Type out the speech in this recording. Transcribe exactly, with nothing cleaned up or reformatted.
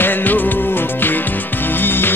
Eloke.